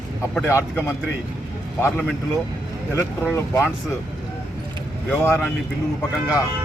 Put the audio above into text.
అప్పటి ఆర్థిక మంత్రి పార్లమెంటులో ఎలక్ట్రల్ బాండ్స్ వ్యవహారాన్ని బిల్లు రూపకంగా.